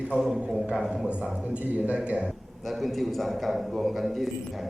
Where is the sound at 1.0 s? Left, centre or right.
Right.